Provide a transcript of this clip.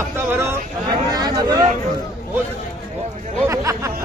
हफ्ता भरो।